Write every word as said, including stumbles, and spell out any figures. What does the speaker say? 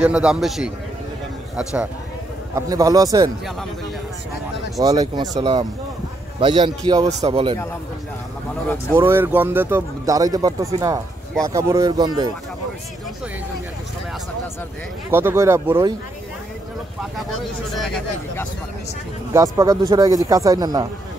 জন্য দাম বেশি। আচ্ছা, আপনি ভালো আছেন? ওয়ালাইকুম আসসালাম। ভাইজান কি অবস্থা বলেন? বড়ইয়ের গন্ধে তো দাঁড়াইতে পারতেছি না, পাকা বড়ইয়ের গন্ধে। কত কইরা বড়ই? গাছ পাকা দুশো টাকা কেজি, কাঁচাই নেন না?